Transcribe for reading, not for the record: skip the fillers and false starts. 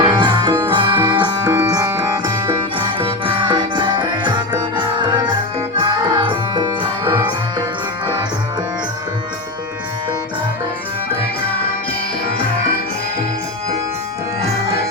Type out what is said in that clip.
(no speech)